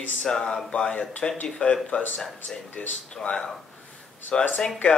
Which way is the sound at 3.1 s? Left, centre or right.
Left.